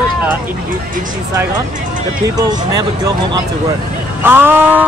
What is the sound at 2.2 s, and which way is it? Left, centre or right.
Speech, centre.